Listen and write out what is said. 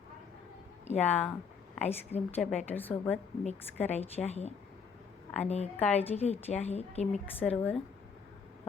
या आईस्क्रीमच्या बॅटरसोबत मिक्स करायची आहे आणि काळजी घ्यायची आहे की मिक्सरवर.